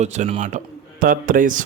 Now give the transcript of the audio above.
అనమాట. దత్తాత్రేయ.